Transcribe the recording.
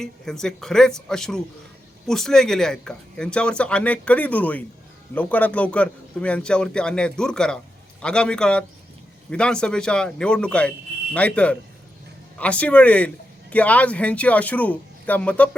ह्यांचे खरेच अश्रू पुसले गेले आहेत का? यांच्यावरचा अन्याय कधी दूर होईल? लवकरात लवकर तुम्ही यांच्यावरती अन्याय दूर करा. आगामी काळात विधानसभेच्या निवडणुका आहेत, नाहीतर अशी वेळ येईल की आज ह्यांचे अश्रू त्या.